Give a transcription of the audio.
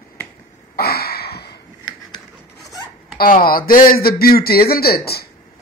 There's the beauty, isn't it?